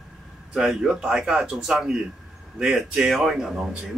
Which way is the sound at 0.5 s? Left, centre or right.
Centre.